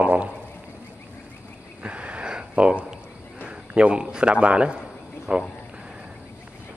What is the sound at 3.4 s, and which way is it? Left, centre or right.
A man's voice, right.